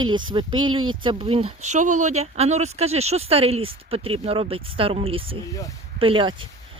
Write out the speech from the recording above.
Ліс випилюється, бо він. Що, Володя? Ану розкажи, що старий ліс потрібно робити старому лісу? Пилять. Пилять.